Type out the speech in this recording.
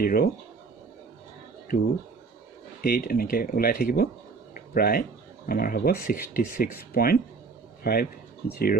0 2 8 এনেকৈ ওলাই থাকিব। প্ৰায় আমাৰ হ'ব 66.50।